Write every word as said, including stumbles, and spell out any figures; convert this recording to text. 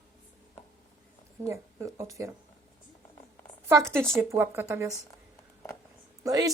Nie, otwieram. Faktycznie pułapka tam jest. No i